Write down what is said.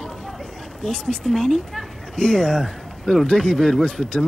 Yes, Mr. Manning? Yeah, little Dicky Bird whispered to